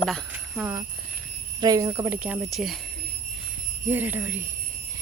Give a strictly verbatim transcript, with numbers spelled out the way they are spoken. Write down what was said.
ആ ഡ്രൈവിംഗ് ഒക്കെ പഠിക്കാൻ പറ്റിയ ഈ ഒരു ഇടവഴി.